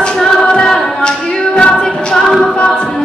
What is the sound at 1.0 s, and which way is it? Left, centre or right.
Music, centre.